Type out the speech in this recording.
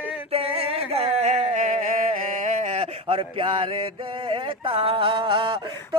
हैं और प्यार देता। तो।